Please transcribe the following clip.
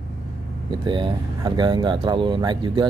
Gitu ya. Harga nggak terlalu naik juga.